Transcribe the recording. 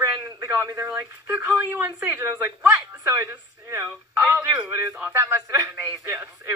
They got me. They were like, they're calling you on stage. And I was like, what? So I just, you know, I do it, but it was awesome. That must have been amazing. Yes, it